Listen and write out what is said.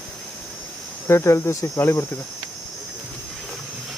Plate ಹೇಳ್ತೀಸಿ, ಗಾಳಿ ಬರ್ತಿದೆ.